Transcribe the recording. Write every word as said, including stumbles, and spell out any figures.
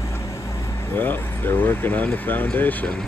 Well, they're working on the foundation.